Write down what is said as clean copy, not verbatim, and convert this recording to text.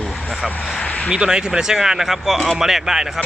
นะครับ มีตัวไหนที่ไม่ได้ใช้งานนะครับ ก็เอามาแลกได้นะครับ